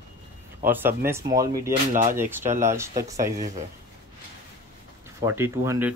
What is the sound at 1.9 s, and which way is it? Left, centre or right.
Speech, right.